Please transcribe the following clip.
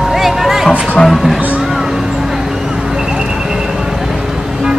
Of kindness.